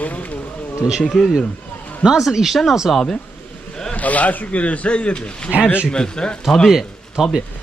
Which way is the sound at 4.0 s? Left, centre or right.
Left.